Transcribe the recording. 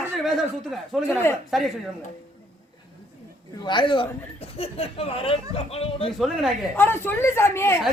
வேசால சுத்துங்க. சொல்லுங்க, நான் சரியா சொல்லிடுறேங்க. வாயில வர நீங்க சொல்லுங்க நாயக்கரே. அட சொல்லு சாமி.